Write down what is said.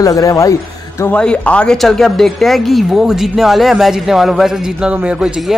लग रहे हैं भाई। तो भाई आगे चल के अब देखते हैं कि वो जीतने वाले हैं मैं जीतने वाला हूँ। वैसे जीतना तो मेरे को ही चाहिए।